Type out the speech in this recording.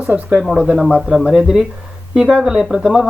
Subscribe ಮಾಡೋದನ್ನು ಮಾತ್ರ ಮರೆಯದಿರಿ. ಈಗಾಗಲೇ ಪ್ರಥಮ.